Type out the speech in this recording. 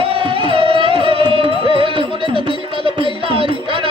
ओ यमुनेचं तीर्थल पहिला.